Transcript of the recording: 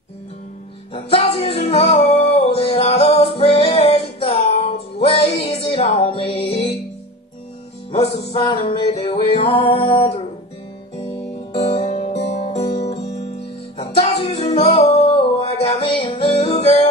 I thought you should know that all those prayers you thought you wasted on me must have finally made their way on through. I thought you should know I got me a new girl.